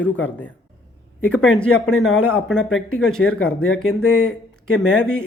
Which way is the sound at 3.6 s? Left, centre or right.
Left.